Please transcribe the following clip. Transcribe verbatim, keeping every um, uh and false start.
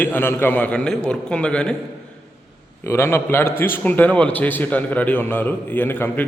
అని అనుకోమాకండి. వర్క్ ఉంది కానీ ఎవరన్నా ప్లాట్ తీసుకుంటేనే వాళ్ళు చేసేయటానికి రెడీ ఉన్నారు. ఇవన్నీ కంప్లీట్.